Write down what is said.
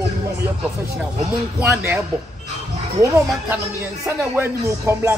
Wɔn yɛ professional, wɔn nko ara na ɛbɔ. Wɔn a wɔaka no mmiɛnsa na ɛwɔ anim kɔmla.